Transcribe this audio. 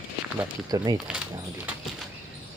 બાકી તો નહીં થાય ત્યાં સુધી.